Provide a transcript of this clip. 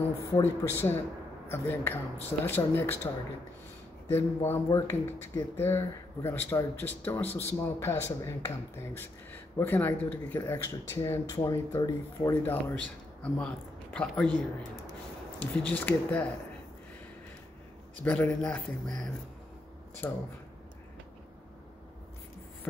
40% of income. So that's our next target. Then while I'm working to get there, we're going to start just doing some small passive income things. What can I do to get extra 10, 20, 30, $40 a month, a year in? If you just get that, it's better than nothing, man. So for